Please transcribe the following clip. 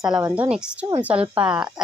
ಒಂದು, ನೆಕ್ಸ್ಟು ಒಂದು ಸ್ವಲ್ಪ.